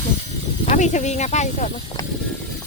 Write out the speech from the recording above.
เอาพี่สวิงนะป้าสิสอดมา